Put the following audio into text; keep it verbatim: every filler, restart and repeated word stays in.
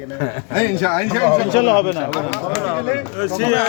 হ্যাঁ, ইনশা- ইনশা- ইনশাল্লাহ হবে না।